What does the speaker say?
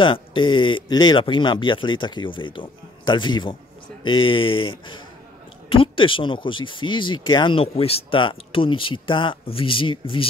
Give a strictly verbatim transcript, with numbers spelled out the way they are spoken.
Eh, lei è la prima biatleta che io vedo dal vivo. Sì. E tutte sono così fisiche, hanno questa tonicità visi- visiva.